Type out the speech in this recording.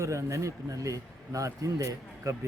ನೆನಪಿನಲ್ಲಿ ನಾ ತಿಂದೆ ಕಬ್ಬಿನ.